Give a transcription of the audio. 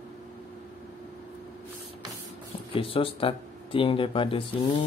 Okay, so starting daripada sini.